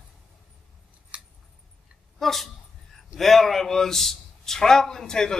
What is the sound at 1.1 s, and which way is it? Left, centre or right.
Scissors, right.